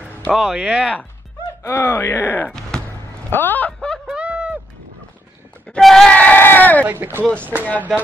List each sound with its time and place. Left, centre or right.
0.3 s speech: centre
1.6 s speech: left
2.7 s basketball bounce: centre
3.3 s speech: left
4.0 s a sound: centre
5.8 s speech: centre
6.0 s a sound: left
6.9 s speech: right